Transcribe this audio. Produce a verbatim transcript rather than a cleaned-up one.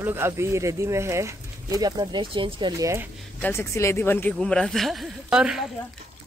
लोग अभी रेडी में है, ये भी अपना ड्रेस चेंज कर लिया है, कल सेक्सी लेडी बन के घूम रहा था। और।